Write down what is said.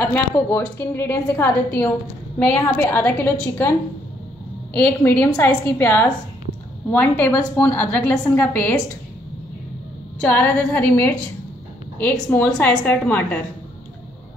अब मैं आपको गोश्त के इंग्रेडिएंट्स दिखा देती हूँ। मैं यहाँ पे आधा किलो चिकन, एक मीडियम साइज़ की प्याज, 1 टेबलस्पून अदरक लहसुन का पेस्ट, 4 अदद हरी मिर्च, एक स्मॉल साइज़ का टमाटर।